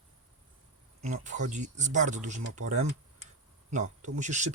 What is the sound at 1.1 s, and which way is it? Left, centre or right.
Speech, right.